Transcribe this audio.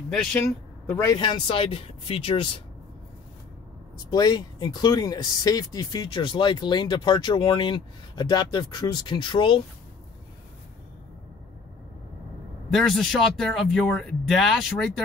Ignition. The right-hand side features display, including safety features like lane departure warning, adaptive cruise control. There's a shot there of your dash right there.